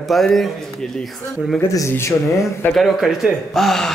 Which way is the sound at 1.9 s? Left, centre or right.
Left.